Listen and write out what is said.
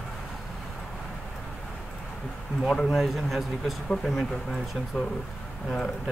Mod organization has requested for payment organization. So.